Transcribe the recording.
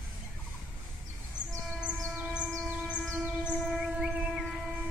(no speech)